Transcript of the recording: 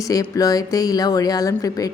షేప్లో అయితే ఇలా వడియాలను ప్రిపేర్.